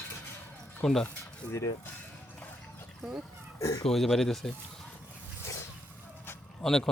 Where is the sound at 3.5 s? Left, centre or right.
Left.